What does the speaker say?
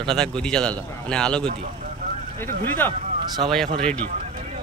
ওটা গদি জ্বালালো, মানে আলো গদি। সবাই এখন রেডি।